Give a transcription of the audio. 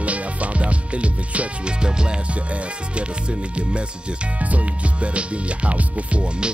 LA, I found out they living treacherous. They'll blast your ass instead of sending you messages. So you just better be in your house before a minute.